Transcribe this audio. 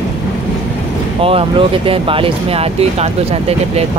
और हम लोग कहते हैं बारिश में आती हुई कानपुर सेंटर के प्लेटफॉर्म।